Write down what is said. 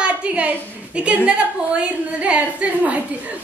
മാറ്റി ഗൈസ്. എനിക്ക് ഇന്നലെ പോയിരുന്നത് ഹെയർ സ്റ്റൈൽ മാറ്റി.